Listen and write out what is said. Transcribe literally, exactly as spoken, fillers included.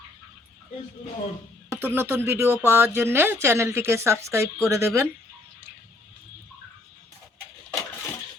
নতুন নতুন ভিডিও পাওয়ার জন্যে চ্যানেলটিকে সাবস্ক্রাইব করে দেবেন।